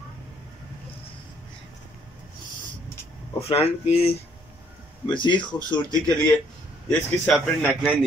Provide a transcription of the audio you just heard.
और फ्रंट की मज़ीद खूबसूरती के लिए ये इसकी सेपरेट नेकलाइन।